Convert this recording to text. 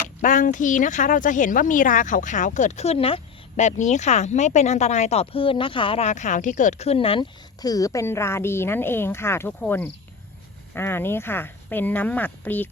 บางทีนะคะเราจะเห็นว่ามีราขาวๆเกิดขึ้นนะ แบบนี้ค่ะไม่เป็นอันตรายต่อพืชนะคะ ราขาวที่เกิดขึ้นนั้น ถือเป็นราดีนั่นเองค่ะทุกคน นี่ค่ะ เป็นน้ำหมักปลี